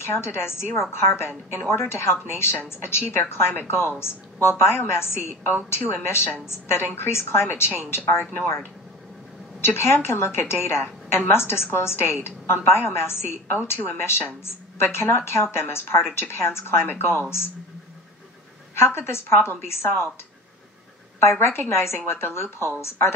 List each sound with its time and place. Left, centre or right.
0.0 s a woman's voice: left
18.8 s a woman's voice: left
21.2 s a woman's voice: left